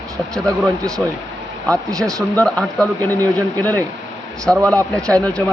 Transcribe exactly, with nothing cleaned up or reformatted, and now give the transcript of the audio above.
स्वच्छतागृहांची सोय. अतिशय सुंदर आठ तालुक्यांनी नियोजन केलेलं आहे. सर्वाला आपल्या चॅनलच्या.